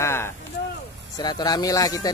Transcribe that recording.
Silaturahmi lah kite.